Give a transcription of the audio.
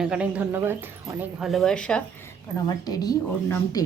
অনেক অনেক ধন্যবাদ, অনেক ভালোবাসা, কারণ আমার টেডি, ওর নাম টেডি।